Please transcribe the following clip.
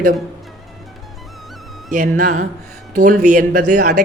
ஏன்னா தோல்வி என்பது.